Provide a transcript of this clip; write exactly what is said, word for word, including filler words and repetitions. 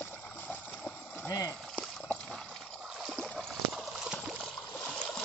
Nih.